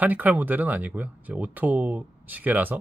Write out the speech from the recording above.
Mechanical 모델은 아니고요. 이제 auto 시계라서.